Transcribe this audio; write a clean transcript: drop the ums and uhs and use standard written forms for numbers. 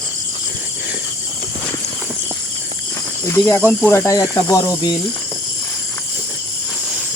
এদিকে এখন পুরাটাই একটা বড় বিল।